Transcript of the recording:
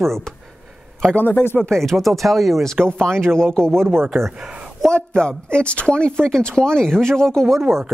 Group. Like on their Facebook page, what they'll tell you is go find your local woodworker. What the? It's 20 freaking 20. Who's your local woodworker?